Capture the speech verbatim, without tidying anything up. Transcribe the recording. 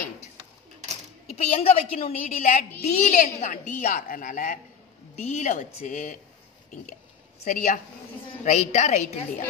இப்போ எங்க வைக்கணும் நீடில? டில இருந்து தான், டிஆர். அதனால டில வச்சு இங்க. சரியா? ரைட்டா? ரைட் இல்லையா?